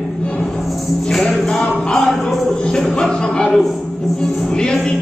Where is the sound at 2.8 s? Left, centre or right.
Centre.